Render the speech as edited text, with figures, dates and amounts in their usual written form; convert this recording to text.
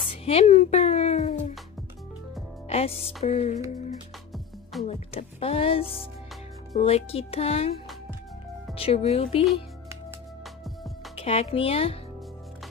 Timber, Esper, Electabuzz, Lickitung, Cherubi, Cacnea,